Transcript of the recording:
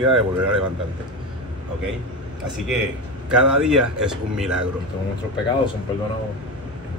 De volver a levantarte. ¿Ok? Así que cada día es un milagro. Todos nuestros pecados son perdonados.